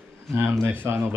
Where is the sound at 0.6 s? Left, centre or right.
Right.